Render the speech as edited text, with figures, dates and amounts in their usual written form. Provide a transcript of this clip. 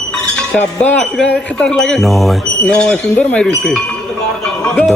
শাবাশ, এটা খেতার লাগে। 9। 9, সুন্দর মাইর হইছে।